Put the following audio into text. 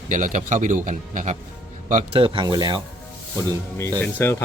เดี๋ยวเราจะเข้าไปดูกันนะครับ ว่าเซอร์พังไปแล้วโมดูล มีเซ็นเซอร์